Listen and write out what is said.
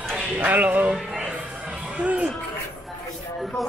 Hello。